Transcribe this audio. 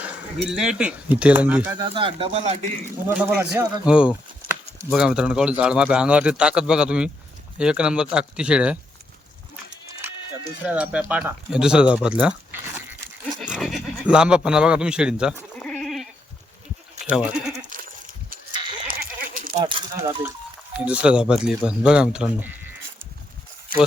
ही late आहे. ही तेलंगी. दादा, double अडी. हो, बघा मित्रांनो, केवढं झाड माप आहे. अंगावरती ताकद बघा तुम्ही, एक नंबर ताकदी शेड आहे. त्या दुसऱ्या जाप्या पाठा. हे दुसऱ्या जापातल्या. लांबापणा बघा तुम्ही शेडींचा, क्या बात आहे. हे दुसऱ्या जापातली पण बघा मित्रांनो.